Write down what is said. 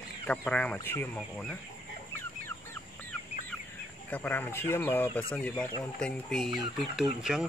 កាប្រាមួយឈាមបងប្អូនណាកាប្រាមួយឈាមបើសិនជាបងប្អូនទិញពីទូចទូចអញ្ចឹង។